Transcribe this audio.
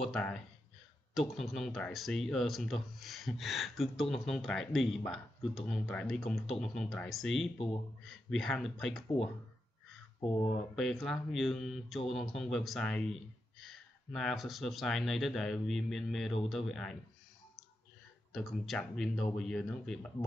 តែទុកក្នុង drive C អឺសំទោសគឺទុកនៅក្នុង drive D បាទគឺទុកក្នុង drive D កុំទុកនៅក្នុង drive C ព្រោះវាហានិភ័យខ្ពស់ព្រោះពេលខ្លះយើងចូលក្នុង website ណា website នៃទៅដែលវាមានមេរោគទៅវាអាចទៅកម្ចាត់ Windows របស់យើងហ្នឹងវាបាត់។